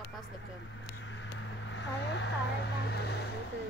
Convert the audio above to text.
Passe le cœur.